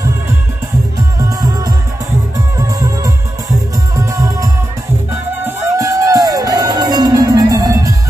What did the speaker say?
(no speech)